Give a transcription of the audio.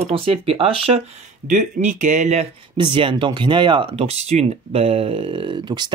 Potentiel pH de nickel. مزيان. Donc هنايا donc c'est.